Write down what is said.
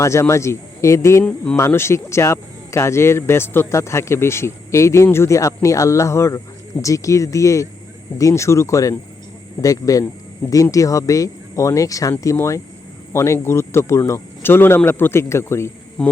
মাঝামাঝি। এদিন মানসিক চাপ, কাজের ব্যস্ততা থাকে বেশি। এই দিন যদি আপনি আল্লাহর জিকির দিয়ে দিন শুরু করেন, দেখবেন দিনটি হবে অনেক শান্তিময়, অনেক গুরুত্বপূর্ণ। চলুন আমরা প্রতিজ্ঞা করি।